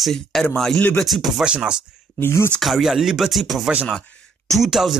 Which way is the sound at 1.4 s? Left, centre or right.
Centre.